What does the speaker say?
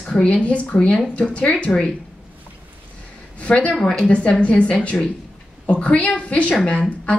Korean his Korean territory. Furthermore, in the 17th century, a Korean fisherman,